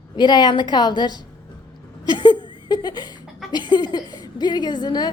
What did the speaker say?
Bir ayağını kaldır. Bir gözünü.